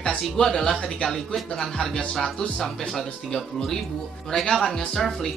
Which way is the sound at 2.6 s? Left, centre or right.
Centre.